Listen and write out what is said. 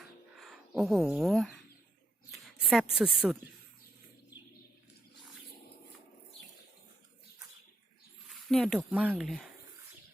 โอ้โห แซ่บสุดๆ เนี่ยดกมากเลย